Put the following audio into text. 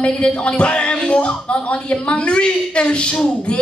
Meditate only one Pas un mois. Not only a month. Nuit et jour.